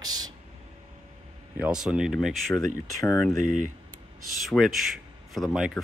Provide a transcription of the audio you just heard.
You also need to make sure that you turn the switch for the microphone.